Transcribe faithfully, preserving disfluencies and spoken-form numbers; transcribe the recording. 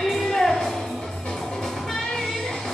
Baby.